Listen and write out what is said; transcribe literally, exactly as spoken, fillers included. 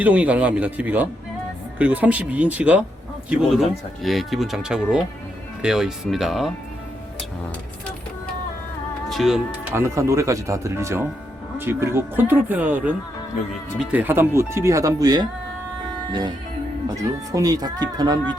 이동이 가능합니다, 티비가. 그리고 삼십이 인치가 기본으로 장착. 예, 기본 장착으로 되어 있습니다. 자, 지금 아늑한 노래까지 다 들리죠. 지금 그리고 컨트롤 패널은 여기 있죠. 밑에 하단부, 티비 하단부에 네, 아주 손이 닿기 편한 위치.